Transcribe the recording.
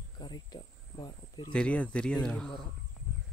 கரெக்டாக மரம் தெரியாது தெரியாதுடா. மரம்.